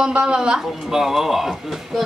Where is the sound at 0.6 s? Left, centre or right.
Centre.